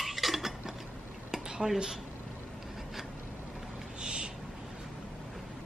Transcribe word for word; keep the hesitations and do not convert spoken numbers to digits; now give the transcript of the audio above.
다 흘렸어.